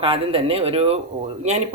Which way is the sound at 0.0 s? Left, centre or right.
Right.